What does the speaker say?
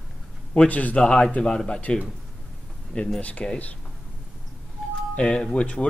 Which is the height divided by 2 in this case, which would